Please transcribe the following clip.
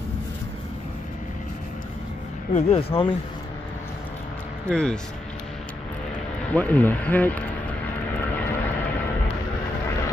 Look at this, homie. Look at this. What in the heck?